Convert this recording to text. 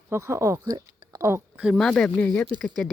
พอเขาออกขึ้นมาแบบนี้ยายปีก็จะ